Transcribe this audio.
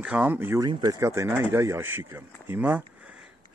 Անգամ Յուրին պետքա տենա իրա յաշիկը։ Հիմա։